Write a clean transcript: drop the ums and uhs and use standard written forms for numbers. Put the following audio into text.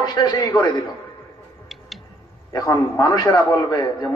শেষই করে দিল। এখন মানুষেরা বলবে যে।